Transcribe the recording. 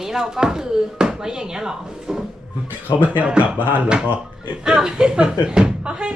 นี้เราก็คือไว้อย่างเงี้ยเหรอ เขาไม่ให้เอากลับบ้านหรอก อ้าวเขาให้